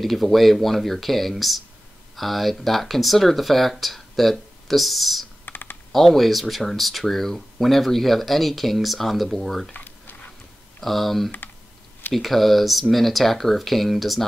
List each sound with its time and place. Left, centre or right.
0.0 s speech: centre
5.4 s computer keyboard: left
5.9 s speech: centre
9.8 s a sound: left
10.8 s speech: centre